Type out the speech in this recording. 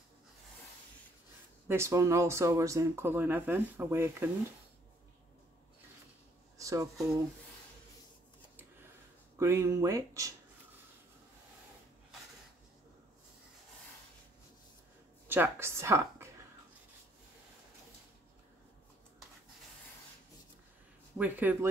This one also was in Colouring Heaven, Awakened. So cool. Green Witch. Jack Sack. Wickedly.